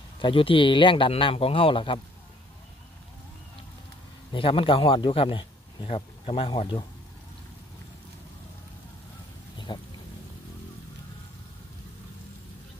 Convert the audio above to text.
ก็อยู่ที่แรงดันน้ำของเฮาล่ะครับ นี่ครับ มันก็ฮอดอยู่ครับเนี่ย นี่ครับ ก็มาฮอดอยู่ นี่ครับ